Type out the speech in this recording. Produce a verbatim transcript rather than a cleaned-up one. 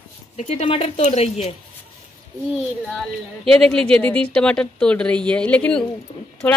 देखिए टमाटर तोड़ रही है, ये देख लीजिए दीदी टमाटर तोड़ रही है, लेकिन थोड़ा।